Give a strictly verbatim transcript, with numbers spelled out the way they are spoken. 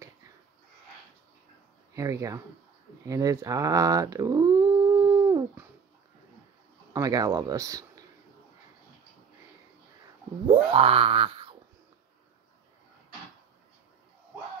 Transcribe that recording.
Here we go. And it's hot. Ooh. Oh my god, I love this. Wow.